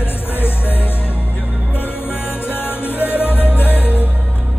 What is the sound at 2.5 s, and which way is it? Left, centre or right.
Music, left.